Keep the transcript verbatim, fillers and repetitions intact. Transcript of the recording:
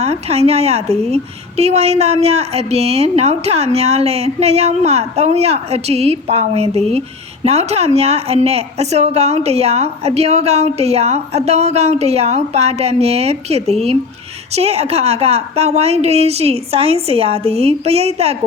ထိုင်ကြရသည်။တီးဝိုင်းသားများအပြင်နောက်ထများလည်းနှစ်ယောက်မှသုံးယောက်အထိပါဝင်သည်။နောက်ထများအနက်အဆိုကောင်းတစ်ယောက်အပြောကောင်းတစ်ယောက်အသောကောင်းတစ်ယောက်ပါတမြဲဖြစ်သည်။ရှေးအခါကပတ်ဝိုင်းတွင်ရှိဆိုင်းဆရာသည်ပရိသတ်ကို။